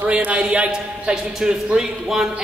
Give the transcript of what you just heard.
3 and 88 takes me to 3, 1.